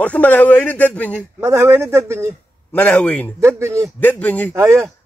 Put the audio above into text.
Horta madaxweyne dadbanyi. Madaxweyne dadbanyi. Madaxweyne dadbanyi. Dadbanyi. Haye.